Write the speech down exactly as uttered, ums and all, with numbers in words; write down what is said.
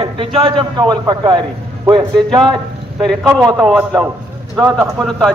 احتجاج هم کول پکاري، خو احتجاج طریقه به ورته وتلو. زه د خپلو.